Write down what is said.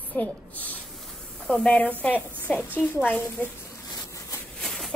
7. Couberam sete slimes aqui.